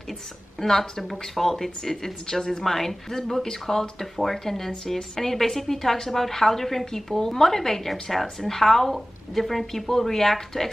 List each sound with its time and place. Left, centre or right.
0.6 s a woman's voice: centre
2.6 s a woman's voice: centre